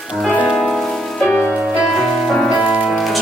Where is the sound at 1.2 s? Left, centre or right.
Left.